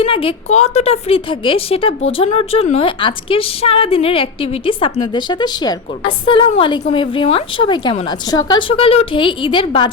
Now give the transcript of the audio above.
আগে কতটা ফ্রি থাকে সেটা বোঝানোর জন্য আজকের সারাদিনের অ্যাক্টিভিটিস আপনাদের সাথে শেয়ার করব। আসসালামু আলাইকুম এভরিওয়ান, সবাই কেমন আছেন? সকাল সকালে উঠেই ঈদের বাজার।